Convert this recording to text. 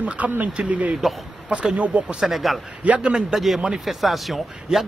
Xam nañ ci li ngay dox parce que ñoo bokk Sénégal, yàgg nañ dajee manifestation yàgg.